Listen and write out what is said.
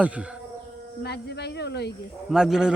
মাঝে বাইরেও লই গেছে। মাঝে।